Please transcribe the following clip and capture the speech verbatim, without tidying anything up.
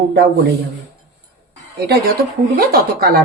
গুড়টাও গলে যাবে। এটা যত ফুটবে তত কালার।